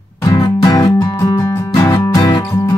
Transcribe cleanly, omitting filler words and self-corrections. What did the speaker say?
(no speech)